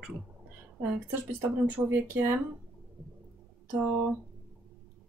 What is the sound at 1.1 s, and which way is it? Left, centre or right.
Speech, right.